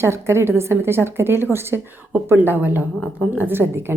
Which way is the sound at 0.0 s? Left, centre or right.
Right.